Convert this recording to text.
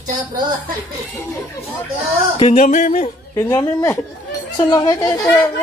Siap, bro. Kenya mimi, kenya mimi. Senengnya kayak.